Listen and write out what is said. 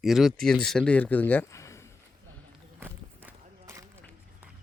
25 send இருக்குதுங்க.